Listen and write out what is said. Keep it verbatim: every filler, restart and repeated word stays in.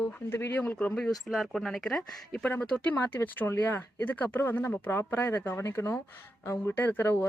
இந்த வீடியோ உங்களுக்கு ரொம்ப யூஸ்ஃபுல்லாக இருக்கும்னு நினைக்கிறேன். இப்போ நம்ம தொட்டி மாற்றி வச்சிட்டோம் இல்லையா, இதுக்கப்புறம் வந்து நம்ம ப்ராப்பராக இதை கவனிக்கணும். உங்கள்கிட்ட இருக்கிற.